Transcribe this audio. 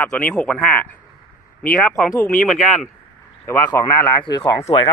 ตัวนี้6,500มีครับของถูกมีเหมือนกัน แต่ว่าของหน้าร้านคือของสวยครับ